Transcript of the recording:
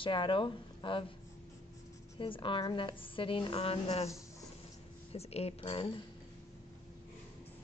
Shadow of his arm that's sitting on his apron.